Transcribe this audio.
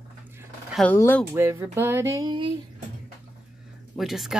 Hello, everybody. We just got